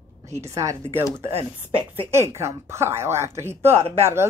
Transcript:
He decided to go with the unexpected income pile after he thought about it a